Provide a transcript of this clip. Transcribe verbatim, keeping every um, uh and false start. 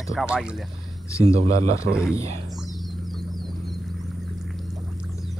Caballo, le. Sin doblar las rodillas.